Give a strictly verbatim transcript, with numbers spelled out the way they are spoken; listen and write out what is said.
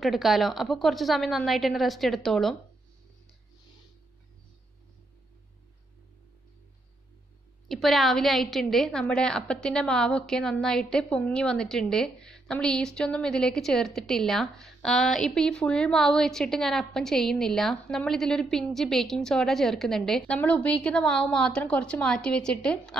എടുക്കാമല്ലോ. അപ്പോൾ കുറച്ച് സമയം നന്നായിട്ട് തന്നെ റെസ്റ്റ് എടുത്തോളും. ഇപ്പോൾ രാവിലെ ആയിട്ടുണ്ട്. നമ്മുടെ അപ്പത്തിന്റെ മാവൊക്കെ നന്നായിട്ട് പൊങ്ങി വന്നിട്ടുണ്ട്. നമ്മൾ ഈസ്റ്റൊന്നും ഇതിലേക്ക് ചേർത്തിട്ടില്ല. ഇപ്പോൾ ഈ ഫുൾ മാവ് വെച്ചിട്ട് ഞാൻ അപ്പം ചെയ്യുന്നില്ല. നമ്മളിതിലൊരു pinch baking soda ചേർക്കുന്നുണ്ട്. നമ്മൾ ഉപയോഗിക്കുന്ന മാവ് മാത്രം കുറച്ച് മാറ്റി വെച്ചിട്ട്.